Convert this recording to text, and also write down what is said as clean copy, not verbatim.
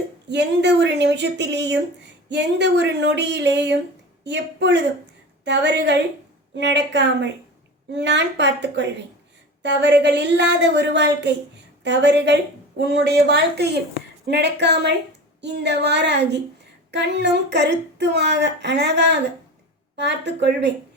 எந்த ஒரு நிமிஷத்திலேயும் எந்த ஒரு நொடியிலேயும் எப்பொழுதும் தவறுகள் நடக்காமல் நான் பார்த்துக்கொள்வேன். தவறுகள் இல்லாத ஒரு வாழ்க்கை, தவறுகள் உன்னுடைய வாழ்க்கையில் நடக்காமல் இந்த வாராகி கண்ணும் கருத்துமாக அழகாக பார்த்து கொள்வேன்.